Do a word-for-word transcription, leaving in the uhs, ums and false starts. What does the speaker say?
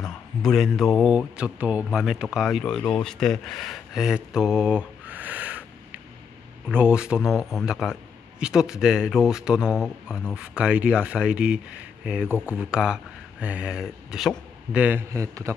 ブレンドをちょっと豆とかいろいろして、えっとローストの、だから一つでローストの、あの深煎り、浅煎り、えー、極深、えー、でしょ。で、えっとだ。